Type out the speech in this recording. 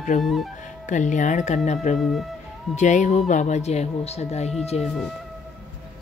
प्रभु, कल्याण करना प्रभु। जय हो बाबा, जय हो, सदा ही जय हो।